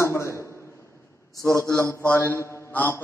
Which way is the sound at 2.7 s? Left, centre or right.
Left.